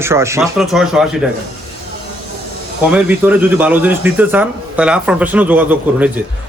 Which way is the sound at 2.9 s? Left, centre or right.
Centre.